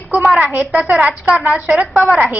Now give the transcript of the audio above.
कुमार आहेत तसं राजकारणात शरद पवार आहे.